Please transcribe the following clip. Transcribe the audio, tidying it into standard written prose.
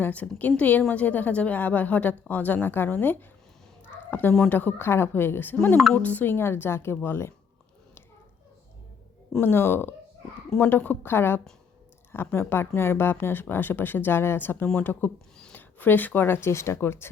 আছেন, কিন্তু এর মাঝে দেখা যাবে আবার হঠাৎ অজানা কারণে আপনার মনটা খুব খারাপ হয়ে গেছে, মানে মুড সুইং আর যাকে বলে, মানে মনটা খুব খারাপ। আপনার পার্টনার বা আপনার আশেপাশে যারা আছে আপনার মনটা খুব ফ্রেশ করার চেষ্টা করছে।